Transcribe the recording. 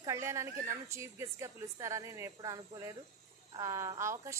కళ్యాణానికి నన్ను చీఫ్ గెస్ట్గా పిలుస్తారని నేను ఎప్పుడు అనుకోలేదు. ఆ అవకాశం.